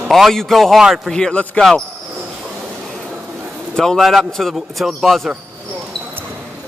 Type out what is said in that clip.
All you go hard for here. Let's go. Don't let up until the buzzer.